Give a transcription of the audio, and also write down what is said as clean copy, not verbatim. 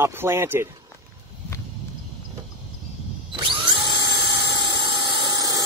Planted.